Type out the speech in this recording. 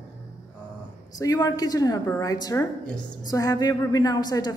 So you are kitchen helper, right, sir? Yes. So have you ever been outside of